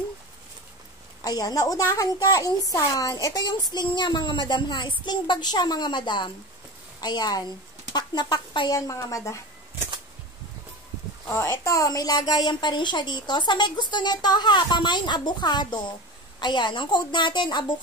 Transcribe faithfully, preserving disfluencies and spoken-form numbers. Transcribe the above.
Ayan, naunahan ka, insan. Ito yung sling niya, mga madam, ha. Sling bag siya, mga madam. Ayan. Pak na pak pa yan, mga madam. O, ito, may lagayan pa rin siya dito. Sa may gusto nito, ha, pamain avocado. Ayan, ang code natin, avocado.